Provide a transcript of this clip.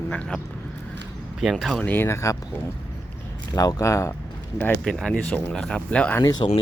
นะครับ เพียงเท่านี้นะครับผม เราก็ได้เป็นอานิสงส์แล้วครับ แล้วอานิสงส์